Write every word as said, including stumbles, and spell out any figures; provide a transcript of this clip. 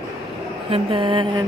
And then